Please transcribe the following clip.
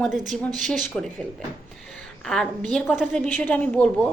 তোমাদের জীবন শেষ করে ফেলবে। আর বিয়ের কথাটা বিষয়টা আমি বলবো।